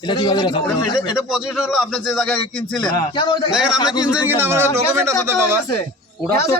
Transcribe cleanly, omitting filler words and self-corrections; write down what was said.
এটা কি বাজারে আছে? এটা পজিশন হলো আপনি যে জায়গায় কিনছিলেন। কেন ওই দেখেন আপনি কিনছেন কিনা, আমার ডকুমেন্ট আছে তো বাবা। ওরা তো।